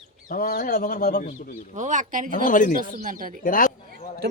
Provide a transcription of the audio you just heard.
ఓ అక్కడి నుంచి పడింది. వస్తుందంట అది.